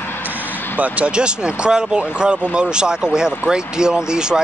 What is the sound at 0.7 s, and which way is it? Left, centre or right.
Speech, right.